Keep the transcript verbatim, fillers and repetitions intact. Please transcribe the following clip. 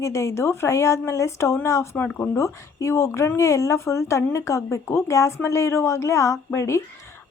ಇದೆ ಇದು ಫ್ರೈ ಆದಮೇಲೆ ಸ್ಟೌವ್ನ ಆಫ್ ಮಾಡಿಕೊಂಡು ಈ ಒಗ್ಗರಣೆಗೆ ಎಲ್ಲ ಫುಲ್ ತಣ್ಣಕ್ಕಾಗಬೇಕು. ಗ್ಯಾಸ್ ಮೇಲೆ ಇರುವಾಗಲೇ ಹಾಕಬೇಡಿ.